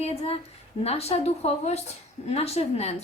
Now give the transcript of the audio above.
Wiedza, nasza duchowość, nasze wnętrze.